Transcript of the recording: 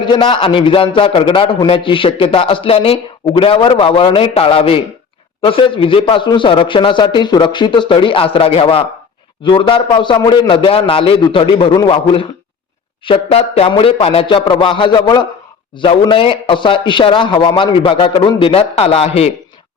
गर्जना आणि विजांचा कडकडाट होण्याची शक्यता असल्याने उघड्यावर वावरणे टाळावे. तसेच विजेपासून संरक्षणासाठी सुरक्षित स्थळी आसरा घ्यावा. जोरदार पावसामुळे नद्या, नाले दुथडी भरून वाहू शकतात. त्यामुळे पाण्याच्या प्रवाहाजवळ जाऊ नये, असा इशारा हवामान विभागाकडून देण्यात आला आहे.